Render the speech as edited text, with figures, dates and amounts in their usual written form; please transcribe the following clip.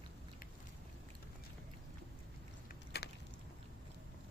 (no speech)